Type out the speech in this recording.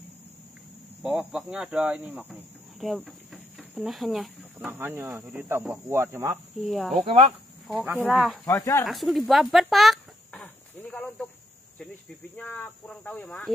Bawah baknya ada ini, Mak, nih. Ada penahannya. Penahannya, jadi tambah kuat ya, Mak. Iya. Oke, Mak. Oke lah. Hajar. Langsung dibabat, Pak. Ini kalau untuk jenis bibitnya kurang tahu ya, Mak.